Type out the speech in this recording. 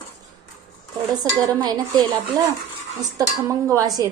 थोडंसं गरम आहे ना तेल आपलं, मस्त खमंग वास येत.